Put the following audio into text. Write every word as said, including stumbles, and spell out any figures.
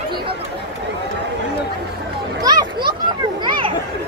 Guys, look over there.